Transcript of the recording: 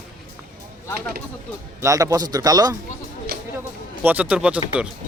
লালটা 75, কালো 75 75।